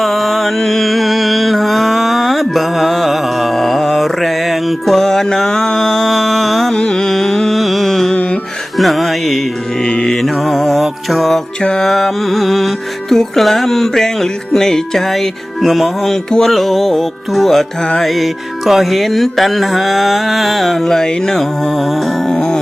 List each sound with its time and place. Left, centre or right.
0.0 s music: centre
6.7 s music: centre
8.1 s music: left
8.8 s music: centre
9.8 s mantra: centre
10.2 s mantra: centre
11.6 s music: centre
11.9 s music: centre